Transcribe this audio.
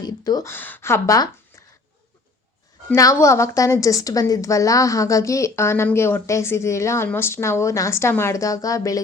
ಇತ್ತು ಹಬ್ಬ. ನಾವು ಅವಾಗ ತಾನೇ ಜಸ್ಟ್ ಬಂದಿದ್ವಲ್ಲ, ಹಾಗಾಗಿ ನಮಗೆ ಹೊಟ್ಟೆ ಹಸಿದಿರಲಿಲ್ಲ. ಆಲ್ಮೋಸ್ಟ್ ನಾವು ನಾಷ್ಟ ಮಾಡಿದಾಗ.